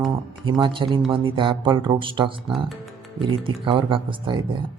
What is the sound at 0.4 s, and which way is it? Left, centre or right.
Speech, centre.